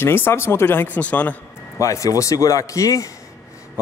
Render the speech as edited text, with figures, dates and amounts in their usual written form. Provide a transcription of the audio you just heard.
Nem sabe se o motor de arranque funciona. Vai, filho, eu vou segurar aqui.